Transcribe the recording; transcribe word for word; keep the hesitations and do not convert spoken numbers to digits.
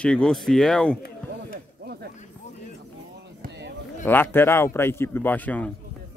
Chegou Ciel. Lateral para a equipe do Baixão.